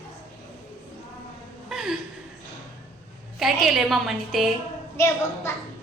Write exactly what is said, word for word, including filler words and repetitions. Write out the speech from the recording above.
काय केलंय मामानी ते? देव बाप्पा.